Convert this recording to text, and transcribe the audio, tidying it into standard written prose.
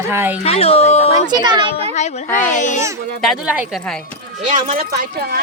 हाय. Hello. हाय बोल, हाय. दादूला हाय कर, हाय. आम्हाला.